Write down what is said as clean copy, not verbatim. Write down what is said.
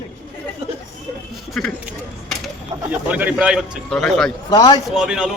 তরকারি প্রায় হচ্ছে। তরকারি ফ্রাই। প্রায়। সোয়াবিন আলু।